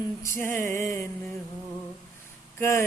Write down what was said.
चैन हो।